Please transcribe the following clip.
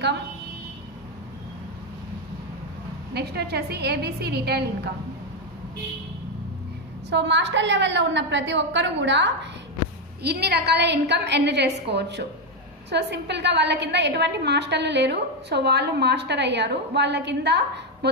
Next వచ్చేసి ABC retail income. So master లెవెల్లో ఉన్న ప్రతి ఒక్కరు కూడా ఇన్ని రకాల ఇన్కమ్ ఎర్న్ చేసుకోవచ్చు. సో సింపుల్గా వాళ్ళ కింద ఎటువంటి మాస్టర్లు లేరు. సో వాళ్ళు మాస్టర్ అయ్యారు. వాళ్ళ కింద.